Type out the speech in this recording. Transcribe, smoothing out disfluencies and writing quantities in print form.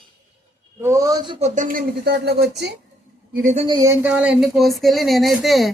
రోజు పొద్దున్నే మిద్దె తోటలోకి వచ్చి ఈ విధంగా ఏం కావాలో అన్ని కోసుకెళ్ళి నేనైతే.